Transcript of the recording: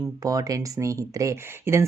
Important ಸ್ನೇಹಿತರೆ. ಇದನ್ನು.